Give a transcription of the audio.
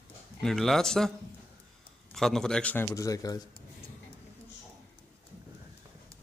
Nu de laatste. Gaat nog wat extra in voor de zekerheid.